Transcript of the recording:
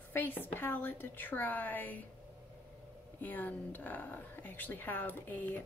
Face palette to try, and I actually have a